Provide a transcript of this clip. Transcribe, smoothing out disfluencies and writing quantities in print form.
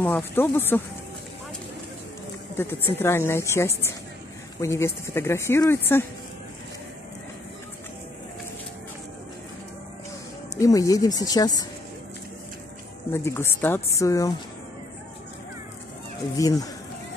Автобусу. Вот эта центральная часть у невесты фотографируется. И мы едем сейчас на дегустацию вин.